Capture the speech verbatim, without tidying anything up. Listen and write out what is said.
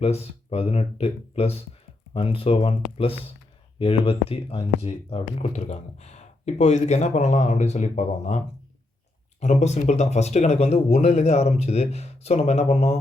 Plus பதினெட்டு plus and so on plus எழுபத்தி அஞ்சு அப்படின்னு கொடுத்துருக்காங்க. இப்போது இதுக்கு என்ன பண்ணலாம் அப்படின்னு சொல்லி பார்த்தோம்னா, ரொம்ப சிம்பிள் தான். ஃபஸ்ட்டு கணக்கு வந்து ஒன்றுலேருந்தே ஆரம்பிச்சுது. ஸோ நம்ம என்ன பண்ணோம்?